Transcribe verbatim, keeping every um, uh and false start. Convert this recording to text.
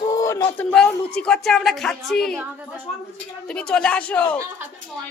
ও নতুন বউ লুচি করছে, আমরা খাচ্ছি, তুমি চলে আসো।